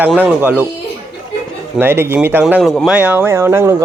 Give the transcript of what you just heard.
ตังนั่งลงก่อนลูก ไหนเด็กหญิงมีตังนั่งลงก่อนไม่เอาไม่เอานั่งลงก่อน.